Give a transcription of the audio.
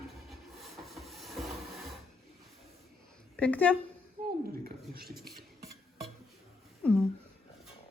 Pięknie? No, delikatnie szybki. No.